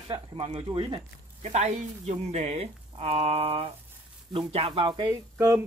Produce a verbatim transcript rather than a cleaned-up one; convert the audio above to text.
Thì mọi người chú ý này, cái tay dùng để uh, đụng chạm vào cái cơm.